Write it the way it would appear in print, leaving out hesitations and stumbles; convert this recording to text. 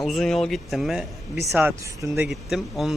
Uzun yol gittim mi? Bir saat üstünde gittim. Onun